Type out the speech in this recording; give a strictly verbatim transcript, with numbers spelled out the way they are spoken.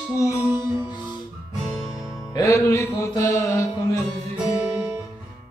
Quero lhe contar como eu vivi.